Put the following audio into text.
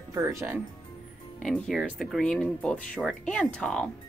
version. And here's the green in both short and tall.